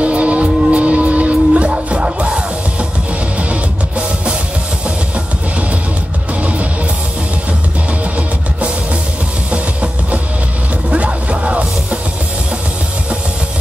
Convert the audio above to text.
Let's go. Let's go.